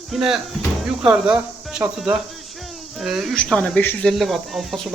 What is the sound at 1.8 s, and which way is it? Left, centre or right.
Speech, right.